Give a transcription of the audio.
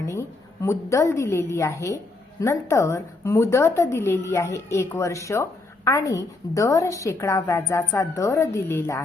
आणि मुद्दल दिलेली आहे, नंतर मुदत दिलेली आहे 1 वर्ष आणि दर शेकडा व्याजाचा दर दिलेला.